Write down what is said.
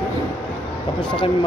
Tapos na kami.